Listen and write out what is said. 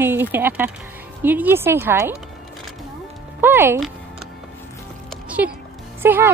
Yeah. Did you say hi? No. Why? Should say hi.